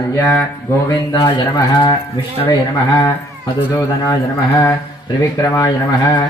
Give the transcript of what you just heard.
గోవిందాయ నమః, విష్ణవే నమః, మధుసూదనాయ నమః, త్రివిక్రమాయ నమః.